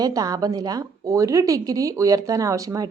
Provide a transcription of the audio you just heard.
താപനില 1 ഡിഗ്രി ഉയർത്താൻ ആവശ്യമായിട്ട്.